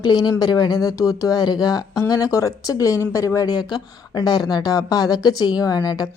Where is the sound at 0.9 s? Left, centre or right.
Left.